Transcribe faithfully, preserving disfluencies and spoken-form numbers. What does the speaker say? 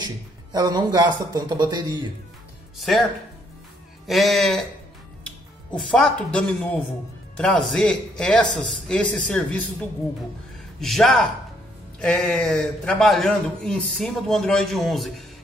Ela não gasta tanta bateria, certo? É, o fato da Minovo trazer essas, esses serviços do Google já é, trabalhando em cima do Android onze.